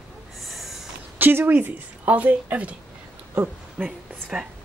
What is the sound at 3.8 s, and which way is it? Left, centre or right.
Speech, right.